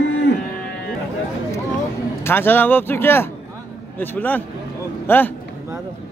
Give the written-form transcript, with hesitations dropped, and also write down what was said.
Qanchadan bo'pti uka? Nechi puldan? Ha?